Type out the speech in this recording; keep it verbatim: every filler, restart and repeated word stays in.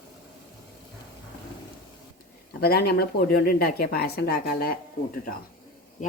അപ്പോൾ ഇതാണ് നമ്മൾ പൊടി കൊണ്ട് ഉണ്ടാക്കിയ പായസം ഉണ്ടാക്കാനുള്ള കൂട്ടിട്ടോ.